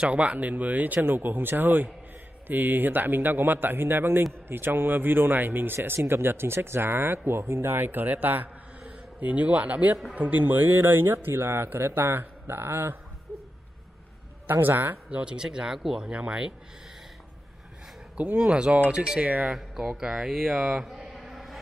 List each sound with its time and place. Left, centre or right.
0.0 s speech: right
14.5 s speech: right
15.0 s speech: centre
18.1 s speech: right
19.5 s a man's voice: centre